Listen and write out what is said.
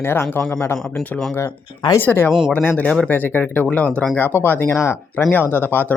நேரம் அங்கே வாங்க மேடம் அப்படின்னு சொல்லுவாங்க. ஐஸ்வர்யாவும் உடனே அந்த லேபர் பேஜை கேட்டுக்கிட்டு உள்ளே வந்துடுவாங்க. அப்போ பார்த்தீங்கன்னா ரம்யா வந்து அதை பார்த்துருவாங்க.